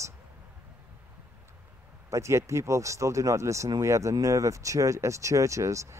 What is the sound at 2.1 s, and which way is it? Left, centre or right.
Speech, right.